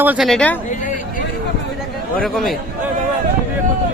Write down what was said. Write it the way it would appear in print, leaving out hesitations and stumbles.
বলছেন এটা ওরকমই।